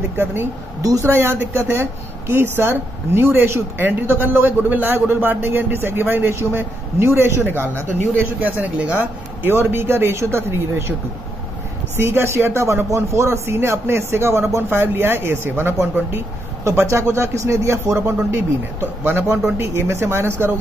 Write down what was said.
दिक्कत नहीं। दूसरा यहाँ दिक्कत है कि sir new ratio entry तो कर लोगे, गुडविल लाया, गुडविल बांटने की entry sacrifice ratio में न्यू रेशियो निकालना है। तो न्यू रेशियो कैसे निकलेगा, ए और बी का रेशियो था 3:2, सी का शेयर था 1/4 और सी ने अपने हिस्से का 1/5 लिया है ए से 1/20, तो बचा कुचा किसने दिया 4/20 बी ने, तो 1/20 ए में से माइनस करोगे।